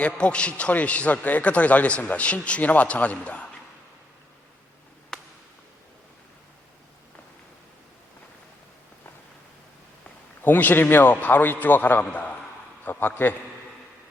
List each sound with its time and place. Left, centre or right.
0.0 s a man's voice: centre
5.1 s a sound: centre
10.4 s a man's voice: left